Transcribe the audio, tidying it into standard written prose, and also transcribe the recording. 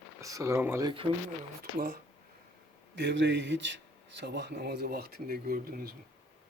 Esselamu Aleyküm ve Rahmetullah. Devreyi hiç sabah namazı vaktinde gördünüz mü?